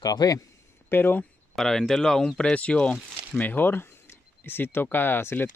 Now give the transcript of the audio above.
Café. Pero para venderlo a un precio mejor, sí toca hacerle.